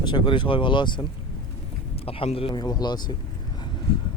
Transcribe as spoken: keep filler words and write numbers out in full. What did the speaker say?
আশা করি সবাই ভালো আছেন। আলহামদুলিল্লাহ, আমিও ভালো আছি।